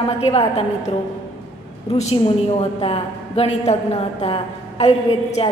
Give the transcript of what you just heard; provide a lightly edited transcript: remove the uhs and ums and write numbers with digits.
કેવા હતા મિત્રો? ઋષિમુનિઓ હતા, ગણિતજ્ઞ હતા, આયુર્વેદ.